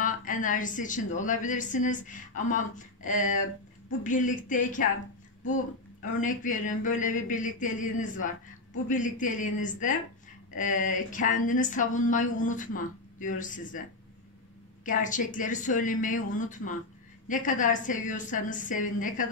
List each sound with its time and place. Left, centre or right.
0.0 s a woman's voice: left
6.2 s a woman's voice: left
14.9 s a woman's voice: left